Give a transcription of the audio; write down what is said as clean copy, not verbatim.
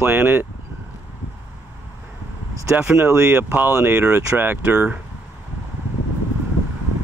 Plant it. It's definitely a pollinator attractor.